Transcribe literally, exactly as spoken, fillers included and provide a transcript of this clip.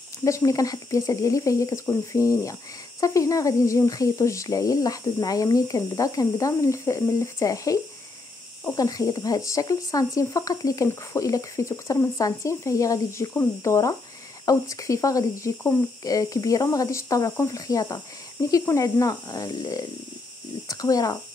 باش ملي كنحط البياسه ديالي فهي كتكون مفينيه. صافي هنا غادي نجيو نخيطوا الجلايل. لاحظوا معايا ملي كنبدا كنبدا من الف... من الفتاحي وكنخيط بهذا الشكل سنتيم فقط اللي كنكفو. الا كفيتو أكثر من سنتيم فهي غادي تجيكم الدورة أو التكفيفه غادي تجيكم كبيرة وما غاديش تطاوعكم في الخياطة. ملي كيكون عندنا التقويره.